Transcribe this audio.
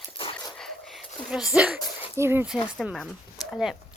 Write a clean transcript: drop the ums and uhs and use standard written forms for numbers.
Po prostu nie wiem, co ja z tym mam, ale.